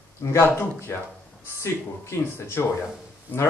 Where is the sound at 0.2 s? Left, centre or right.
Left.